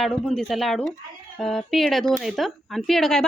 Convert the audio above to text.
लाडू, बुंदीचा लाडू, पेढं दोन आहेत आणि पेढं काय.